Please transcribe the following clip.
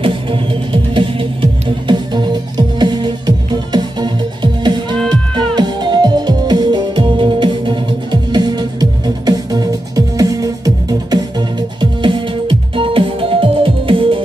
(no speech)